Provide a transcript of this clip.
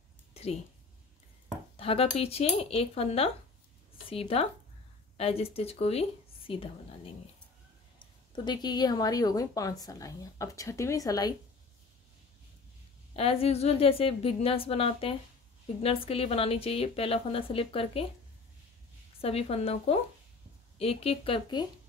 3। धागा पीछे, एक फंदा सीधा, एज स्टिच को भी सीधा बना लेंगे। तो देखिए ये हमारी हो गई 5 सलाइयाँ। अब छठवीं सलाई एज यूजुअल जैसे बिगनर्स बनाते हैं, बिगनर्स के लिए बनानी चाहिए। पहला फंदा स्लिप करके सभी फंदों को एक एक करके।